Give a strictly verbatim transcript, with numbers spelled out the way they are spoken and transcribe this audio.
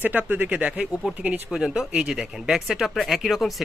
Set আপনাদেরকে দেখাই উপর থেকে নিচ পর্যন্ত। এই যে দেখেন, ব্যাক সাইডটা আপনার একই রকম।